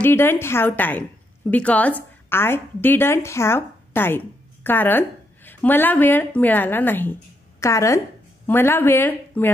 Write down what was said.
Didn't have time. Because I didn't have time. कारण मला वेळ मिळाला नाही. कारण मला वेळ मिळाला.